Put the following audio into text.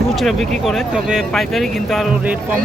খুচরা বিক্রি করে, তবে পাইকারি কিন্তু আরও রেট কম।